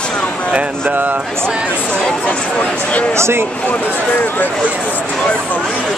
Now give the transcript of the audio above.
And see.